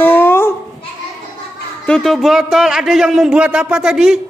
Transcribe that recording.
Tutup botol. Ada yang membuat apa tadi?